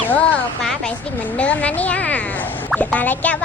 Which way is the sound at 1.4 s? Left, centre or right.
Centre.